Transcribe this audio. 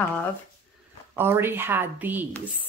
Have already had these.